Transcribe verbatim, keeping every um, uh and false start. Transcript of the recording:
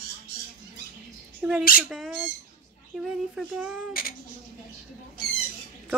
You ready for bed? You ready for bed?